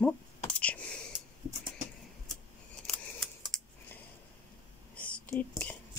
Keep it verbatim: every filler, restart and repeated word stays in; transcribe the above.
Much. Stick.